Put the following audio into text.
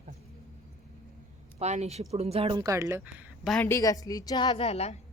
पाणी शिपडून झाडून काढलं, भांडी घासली, चहा झाला.